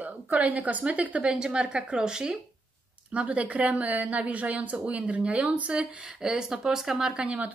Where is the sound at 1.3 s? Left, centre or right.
Right.